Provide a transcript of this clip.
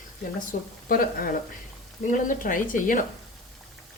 നല്ല സൂപ്പർ ആണ്. നിങ്ങളൊന്ന് ട്രൈ ചെയ്യണം.